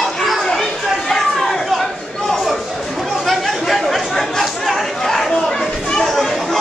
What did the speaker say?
Come on, man.